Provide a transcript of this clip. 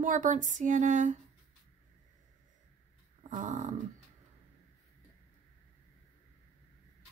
More burnt sienna.